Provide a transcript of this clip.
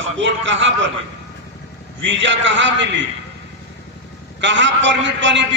Passport कहाँ बनी, visa कहाँ मिली, कहाँ परमिट बनी?